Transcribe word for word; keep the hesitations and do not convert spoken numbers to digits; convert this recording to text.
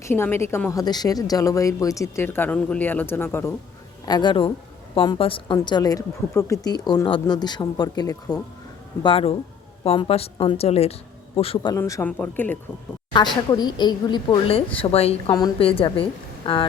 দক্ষিণ আমেরিকা মহাদেশের জলবায়ুর বৈচিত্র্যের কারণগুলি আলোচনা করো। এগারো, পম্পাস অঞ্চলের ভূপ্রকৃতি ও নদ নদী সম্পর্কে লেখো। বারো, পম্পাস অঞ্চলের পশুপালন সম্পর্কে লেখো। আশা করি এইগুলি পড়লে সবাই কমন পেয়ে যাবে। আর।